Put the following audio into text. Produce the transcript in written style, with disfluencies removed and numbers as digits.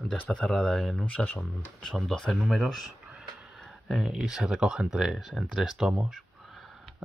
Ya está cerrada en USA, son 12 números y se recogen en tres tomos.